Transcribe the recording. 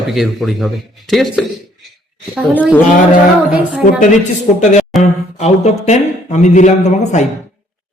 টপিকের উপরেই হবে, ঠিক আছে? তাহলে ওই আর জোড়া ওটাই স্কোরটা দিচ্ছি, স্কোরটা আউট অফ 10 আমি দিলাম তোমাকে 5।